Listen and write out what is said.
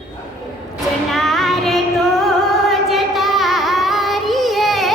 જનાર તો જતા.